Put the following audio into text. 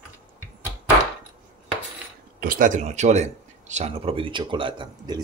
Tostate le nocciole sanno proprio di cioccolata, deliziosa.